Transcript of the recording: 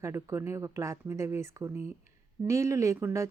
కడుక్కొని ఒక క్లాత్ మీద వేసుకొని నీళ్లు లేకుండా.